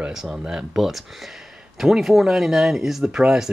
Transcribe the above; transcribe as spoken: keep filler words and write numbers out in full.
Price on that, but twenty-four ninety-nine is the price.